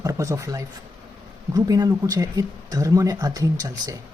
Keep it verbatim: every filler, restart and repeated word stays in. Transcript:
Purpose of life. Group એના લોકો છે એ ધર્મને આધીન ચાલશે.